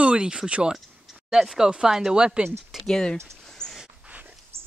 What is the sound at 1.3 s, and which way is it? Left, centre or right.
Speech, centre.